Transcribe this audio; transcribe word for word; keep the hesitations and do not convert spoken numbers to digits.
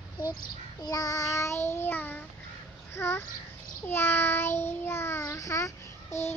ลาอิลาฮะ ลาอิลาฮะ.